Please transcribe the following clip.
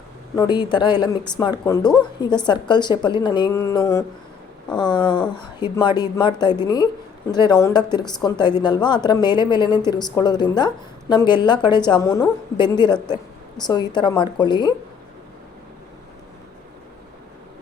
ನೋಡಿ, ಈ ಥರ ಎಲ್ಲ ಮಿಕ್ಸ್ ಮಾಡಿಕೊಂಡು ಈಗ ಸರ್ಕಲ್ ಶೇಪಲ್ಲಿ ನಾನೇನು ಇದು ಮಾಡ್ತಾಯಿದ್ದೀನಿ ಅಂದರೆ ರೌಂಡಾಗಿ ತಿರುಗಿಸ್ಕೊತಾ ಇದ್ದೀನಲ್ವ, ಆ ಥರ ಮೇಲೆ ಮೇಲೇ ತಿರುಗಿಸ್ಕೊಳ್ಳೋದ್ರಿಂದ ನಮಗೆಲ್ಲ ಕಡೆ ಜಾಮೂನು ಬೆಂದಿರುತ್ತೆ. ಸೊ ಈ ಥರ ಮಾಡ್ಕೊಳ್ಳಿ.